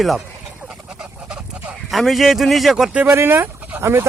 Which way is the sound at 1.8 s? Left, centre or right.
Centre.